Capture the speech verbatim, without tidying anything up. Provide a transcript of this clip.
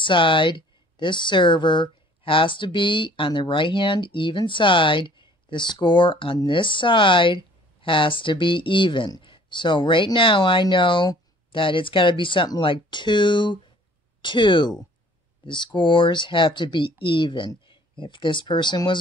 Side, this server has to be on the right-hand even side. The score on this side has to be even. So right now I know that it's gotta be something like two, two. The scores have to be even. If this person was